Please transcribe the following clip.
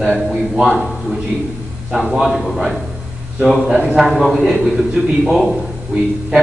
That we want to achieve. Sounds logical, right? So that's exactly what we did. We took two people, we kept